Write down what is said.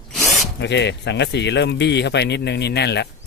โอเค สังกะสีเริ่มบี้เข้าไปนิดนึงนี่แน่นแล้ว